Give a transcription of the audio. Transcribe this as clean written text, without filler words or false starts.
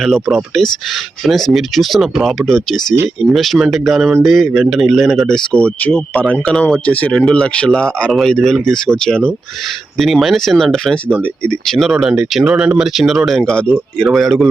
Hello properties. Friends, మీరు చూస్తున్న property వచ్చేసి ఇన్వెస్ట్మెంట్కి కానివ్వండి, వెంటనే ఇల్లైనా కట్టేసుకోవచ్చు. పర్ అంకణం వచ్చేసి 2,65,000 తీసుకొచ్చాను. దీనికి మైనస్ ఏంటంటే ఫ్రెండ్స్, ఇదండి, ఇది చిన్న రోడ్ అండి. చిన్న రోడ్ అంటే మరి చిన్న రోడ్ ఏం కాదు, 20 అడుగుల.